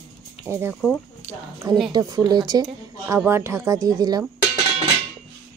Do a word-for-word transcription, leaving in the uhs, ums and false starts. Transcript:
এ দেখো খানিকটা ফুলেছে, আবার ঢাকা দিয়ে দিলাম।